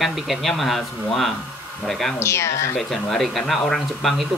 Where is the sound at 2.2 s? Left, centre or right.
Left.